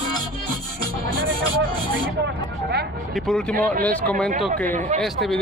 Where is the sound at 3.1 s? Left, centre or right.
Centre.